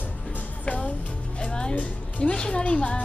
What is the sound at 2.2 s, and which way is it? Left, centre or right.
Speech, left.